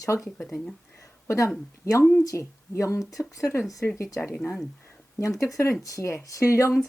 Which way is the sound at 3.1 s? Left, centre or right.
Left.